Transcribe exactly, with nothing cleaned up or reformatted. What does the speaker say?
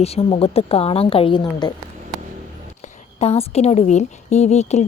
ദേഷ്യം മുഖത്ത് കാണാൻ കഴിയുന്നുണ്ട്. ടാസ്കിനൊടുവിൽ ഈ വീക്കിൽ.